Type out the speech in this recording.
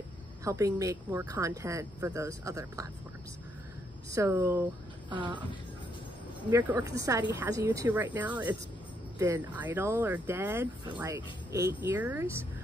Helping make more content for those other platforms. So American Orchid Society has a YouTube right now. It's been idle or dead for like 8 years.